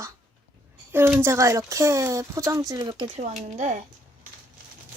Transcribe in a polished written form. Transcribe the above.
여러분, 제가 이렇게 포장지를 몇 개 들고 왔는데.